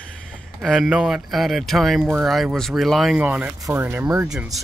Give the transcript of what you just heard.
and not at a time where I was relying on it for an emergency.